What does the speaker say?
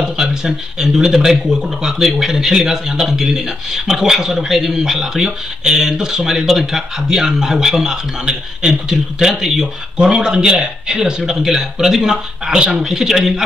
U qaabilsan dowladda Maraykanku way ku dhawaaqday oo waxay dhaheen xilligaas ayaan dhaqan gelinaynaa. Marka waxaas oo dhan waxay in wax la aqriyo. Dadka Soomaaliyeed badanka haddii aan nahay waxba ma aqrino annaga. Kutirikutaanta iyo goorma dhaqan gelaya, xilligaas ayuu dhaqan gelaya. War adiguna calashaan waxay ka jecel yihiin.